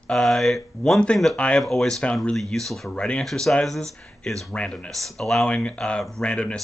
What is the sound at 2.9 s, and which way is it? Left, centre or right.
Speech, centre.